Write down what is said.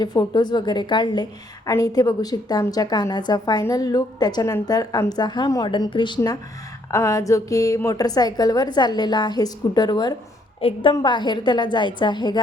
Photos वगैरे काढले आणि इथे बघू शकता आमच्या कान्हाचा फायनल लुक. त्याच्यानंतर आमचा हा मॉडर्न कृष्णा, जो की मोटरसायकलवर चाललेला आहे, स्कूटरवर एकदम बाहेर त्याला जायचं आहे.